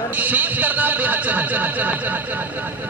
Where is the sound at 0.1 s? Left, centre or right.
Right.